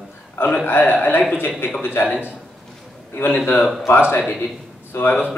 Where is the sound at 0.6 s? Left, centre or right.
Left.